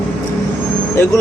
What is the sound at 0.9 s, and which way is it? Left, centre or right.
Speech, left.